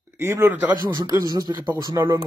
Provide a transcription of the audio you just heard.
Yimi lo ndoda kaThungu shunqizo shunusibhikhi phako shuna.